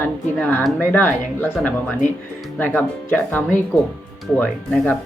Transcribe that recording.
กินอาหารไม่ได้อย่างลักษณะประมาณนี้นะครับ จะทำให้กบป่วยนะครับ